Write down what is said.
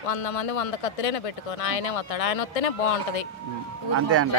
100 మంది 100 కత్తులైనా పెట్టుకొని ఆయనే వస్తాడు. ఆయన వస్తేనే బాగుంటది. అంతే అంట.